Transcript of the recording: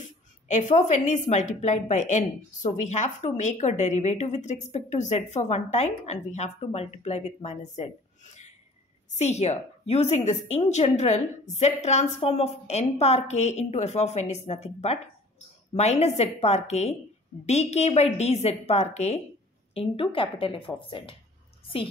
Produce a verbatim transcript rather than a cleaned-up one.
F of n is multiplied by n. So we have to make a derivative with respect to z for one time and we have to multiply with minus z. See here, using this in general, z transform of n power k into f of n is nothing but minus z power k dk by dz power k into capital F of z. See.